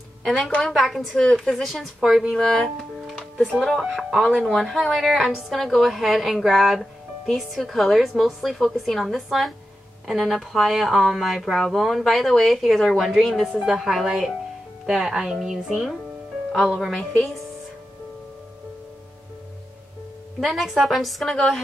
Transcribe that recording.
And then going back into Physicians Formula, this little all-in-one highlighter, I'm just going to go ahead and grab these two colors, mostly focusing on this one, and then apply it on my brow bone. By the way, if you guys are wondering, this is the highlight that I am using all over my face. Then next up, I'm just going to go ahead